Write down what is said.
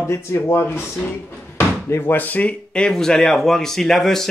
Des tiroirs ici, les voici. Et vous allez avoir ici laveuse.